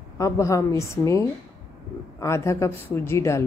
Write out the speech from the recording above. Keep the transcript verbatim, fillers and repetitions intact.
अब हम इसमें आधा कप सूजी डाल।